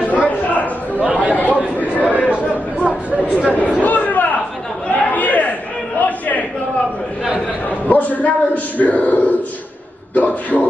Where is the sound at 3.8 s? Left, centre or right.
Left.